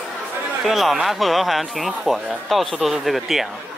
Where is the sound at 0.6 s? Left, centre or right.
Centre.